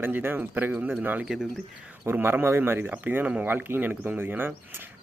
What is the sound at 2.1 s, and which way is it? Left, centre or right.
Speech, right.